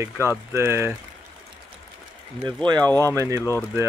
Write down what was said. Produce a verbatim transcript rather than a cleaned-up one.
Legat de nevoia oamenilor de